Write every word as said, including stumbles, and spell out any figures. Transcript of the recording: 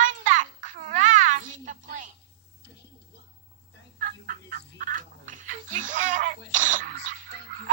That crashed the plane. Thank you, Miz Vito. You can't. Questions. Thank you.